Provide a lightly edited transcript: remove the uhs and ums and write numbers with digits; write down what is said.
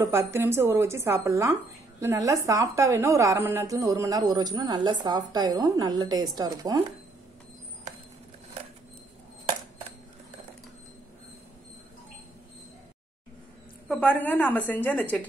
ஒரு 10 நிமிஷம் ஊற வச்சு சாப்பிடலாம். இல்லை நல்லா சாஃப்டாக வேணும்னா ஒரு அரை மணி நேரத்துலேருந்து 1 மணி நேரம் ஊற வச்சோம்னா நல்லா சாஃப்டாயிரும், நல்ல டேஸ்ட்டாக இருக்கும். இப்போ பாருங்க, நாம செஞ்ச அந்த